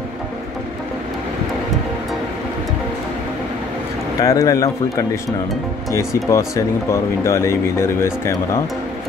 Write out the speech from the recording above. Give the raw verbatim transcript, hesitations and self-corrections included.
ടയറുകളെല്ലാം full കണ്ടീഷനാണ്. A C, power steering, power window, alloy wheel, reverse camera.